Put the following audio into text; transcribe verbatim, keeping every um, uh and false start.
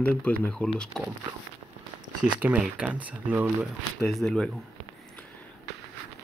Pues mejor los compro. Si es que me alcanza, luego, luego, desde luego.